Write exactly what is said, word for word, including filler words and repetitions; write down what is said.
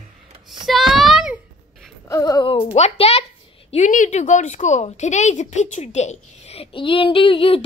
Son! Oh, what, Dad? You need to go to school. Today's a picture day. You do you.